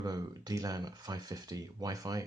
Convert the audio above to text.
dLAN 550 Wi-Fi.